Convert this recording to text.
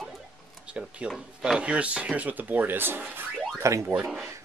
Just got to peel. By the way, here's what the board is, the cutting board.